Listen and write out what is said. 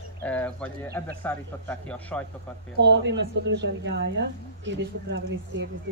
Vagy ebbe szárították ki a sajtokat például. Po ovima su držali jaja ili su pravili sir.